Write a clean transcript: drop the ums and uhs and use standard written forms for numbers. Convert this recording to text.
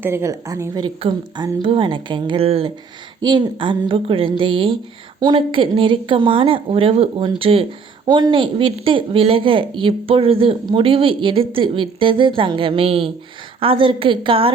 பக்தர்கள் அனைவருக்கும் அன்பு வணக்கங்கள். என் அன்பு குழந்தையே, உனக்கு நெருக்கமான உறவு ஒன்று உன்னை விட்டு விலக இப்பொழுது முடிவு எடுத்து விட்டது தங்கமே. அதற்கு காரணம்.